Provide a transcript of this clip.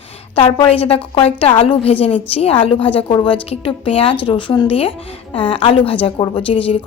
তারপর এই যে দেখো কয়েকটা আলু ভেজে নিচ্ছি। আলু ভাজা করবো আজকে, একটু পেঁয়াজ রসুন দিয়ে আলু ভাজা করবো জিরি জিরি।